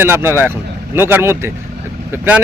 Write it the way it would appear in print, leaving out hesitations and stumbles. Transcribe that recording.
আপনারা এখন নৌকার মধ্যে প্রাণ।